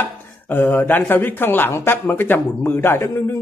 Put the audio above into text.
ดันสวิตช์ข้างหลังแป๊บมันก็จะหมุนมือได้ดึงดึงดึง